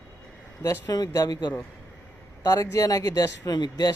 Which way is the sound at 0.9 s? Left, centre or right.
Left.